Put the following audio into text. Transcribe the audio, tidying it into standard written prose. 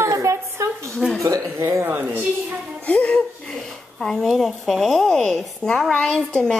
That's so cute. Put hair on it. I made a face. Now Ryan's demanding.